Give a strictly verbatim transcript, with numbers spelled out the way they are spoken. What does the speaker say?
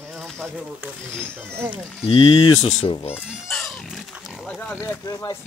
Vamos fazer outro vídeo também. Isso, seu Valdo. Ela já veio aqui hoje, mas.